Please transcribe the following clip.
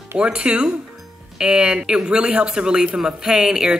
or two, and it really helps to relieve him of pain,